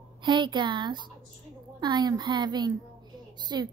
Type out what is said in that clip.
Hey guys, I am having